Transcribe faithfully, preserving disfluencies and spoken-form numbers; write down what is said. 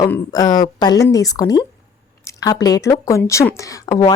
పళ్ళెం తీసుకొని ఆ ప్లేట్లో కొంచెం వాటర్.